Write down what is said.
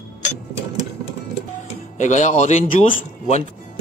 ये गया orange juice 1।